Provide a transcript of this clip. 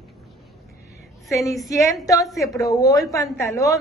Ceniciento se probó el pantalón.